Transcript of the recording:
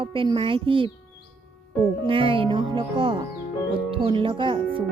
เป็นไม้ที่ ปลูกง่ายเนาะแล้วก็อดทนแล้วก็ส